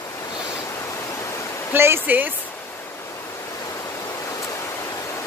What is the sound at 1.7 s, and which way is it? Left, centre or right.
Speech, right.